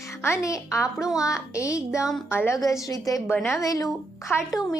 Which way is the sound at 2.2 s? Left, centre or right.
Left.